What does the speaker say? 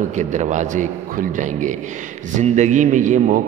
के दरवाजे खुल जाएंगे। ज़िंदगी में ये मौका।